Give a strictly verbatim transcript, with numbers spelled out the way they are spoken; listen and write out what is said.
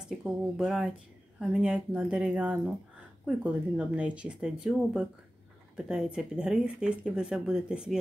Пластикову убирати, а міняти на дерев'яну. Коли він об неї чистить дзьобик, питається підгризти, якщо ви забудете світ.